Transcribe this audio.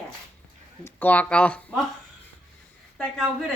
กรอกเอา บ่ แต่เก่าคือ